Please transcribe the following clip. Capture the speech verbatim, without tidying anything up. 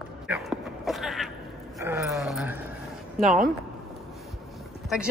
Jo. No. Takže.